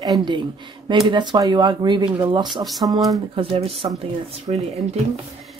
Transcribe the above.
Ending. Maybe that's why you are grieving the loss of someone, because there is something that's really ending.